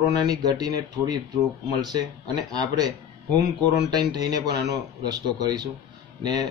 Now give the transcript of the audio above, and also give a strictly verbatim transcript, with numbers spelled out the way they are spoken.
કોરોનાની ગતિને થોડી રોક મળશે અને આપણે હોમ ક્વોરન્ટાઇન થઈને પણ આનો રસ્તો કરીશું ને.